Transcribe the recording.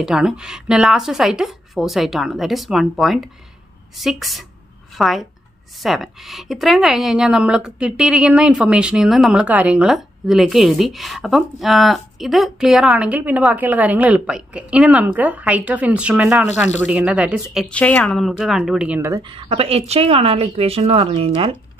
ആണ്. പിന്നെ last site 4 site ആണ്. That is 1.657. ഇത്രയും കഴിഞ്ഞ് കഴിഞ്ഞാൽ നമ്മൾക്ക് കിട്ടിയിരിക്കുന്ന ഇൻഫർമേഷനിൽ നിന്ന് നമ്മൾ കാര്യങ്ങൾ ഇതിലേക്ക് എഴുതി. അപ്പം ഇത് ക്ലിയർ ആണെങ്കിൽ പിന്നെ ബാക്കിയുള്ള കാര്യങ്ങൾ എളുപ്പമായി. ഇനി നമുക്ക് height of instrument ആണ് കണ്ടുപിടിക്കേണ്ടത്. That is HI ആണ് നമുക്ക് കണ്ടുപിടിക്കേണ്ടത്. അപ്പോൾ HI കാണാനുള്ള ഇക്വേഷൻ എന്ന് പറഞ്ഞു കഴിഞ്ഞാൽ